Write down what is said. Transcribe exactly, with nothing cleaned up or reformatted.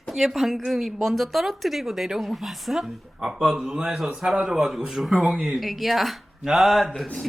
얘 방금 이 먼저 떨어뜨리고 내려온 거 봤어? 아빠 눈에서 사라져가지고 조용히. 애기야. 아, 나 진짜.